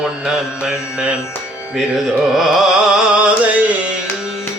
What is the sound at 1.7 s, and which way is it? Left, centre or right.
Music, centre.